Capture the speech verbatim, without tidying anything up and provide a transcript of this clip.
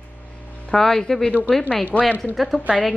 Thôi, cái video clip này của em xin kết thúc tại đây.